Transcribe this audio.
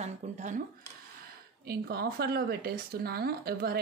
అనుకుంటాను. ఇంకా ఆఫర్లో పెట్టేస్తున్నాను. ఎవరైనా.